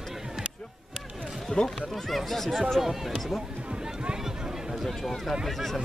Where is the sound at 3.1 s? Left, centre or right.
Centre.